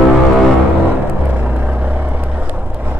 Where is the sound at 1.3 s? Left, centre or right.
Right.